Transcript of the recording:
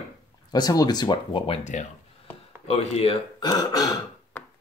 Let's have a look and see what went down. Over here.